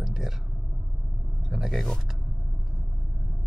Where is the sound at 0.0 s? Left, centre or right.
Centre.